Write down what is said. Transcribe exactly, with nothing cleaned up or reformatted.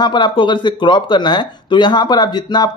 यहाँ पर आपको अगर इसे क्रॉप करना है तो यहाँ पर आप जितना।